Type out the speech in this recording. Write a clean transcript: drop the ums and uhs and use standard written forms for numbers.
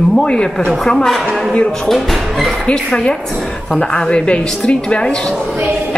Mooi programma hier op school, het verkeerstraject van de ANWB Streetwijs.